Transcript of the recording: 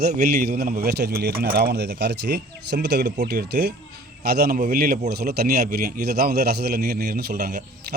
வெள்ளி இது வந்து நம்ம வேஸ்டேஜ் வெள்ளி இருக்குன்னு ராவணத்தை இதை கரைச்சி செம்பு தகடு போட்டு எடுத்து அதை நம்ம வெள்ளியில் போட சொல்ல தண்ணியாக பிரியும். இதை தான் வந்து ரசத்தில் நீர் நீர்னு சொல்கிறாங்க.